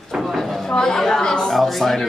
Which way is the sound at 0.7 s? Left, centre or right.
Centre.